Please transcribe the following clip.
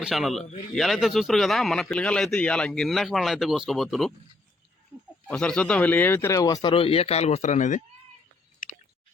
Channel. ఎలా అయితే చూస్తారు కదా, మన పిల్లగాళ్ళు అయితే ఇలా గిన్నె పనులు అయితే కోసుకోబోతున్నారు. ఒకసారి చూద్దాం వీళ్ళు ఏ విధంగా వస్తారు, ఏ కాయలు వస్తారు అనేది.